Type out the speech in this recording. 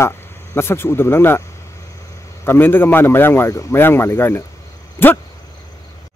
ꯅꯁꯛꯁꯨ ꯎꯗꯕ ꯅꯪꯅ ꯀꯃꯦꯟꯗꯒ ꯃꯥꯅ ꯃꯌꯥꯡ ꯃꯥꯜꯂꯤ ꯀꯥꯏꯅ꯫ ꯖꯨꯠ!